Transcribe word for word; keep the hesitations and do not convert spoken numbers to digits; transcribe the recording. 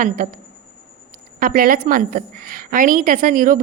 मानतात, आपल्यालाच मानतात आणि त्याचा निरोप.